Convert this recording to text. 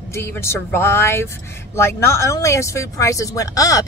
to even survive. Like, not only has food prices went up,